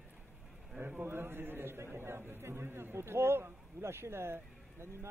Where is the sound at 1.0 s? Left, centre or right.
Right.